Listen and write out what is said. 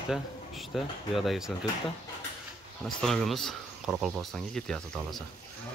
Ikkita, uchta, bu yoqdagisidan to'rtta. Mana stanogimiz Qoraqalpog'istonga ketyapti, xudo xohlasa.